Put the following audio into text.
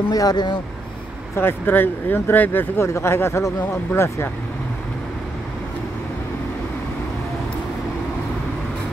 May-ari ng saka yung driver siguro nakahiga sa loob ng ambulansya.